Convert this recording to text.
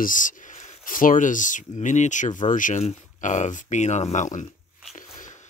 Florida's miniature version of being on a mountain.